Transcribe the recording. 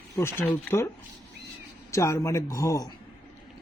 প্রশ্নের উত্তর 4 মানে ঘ।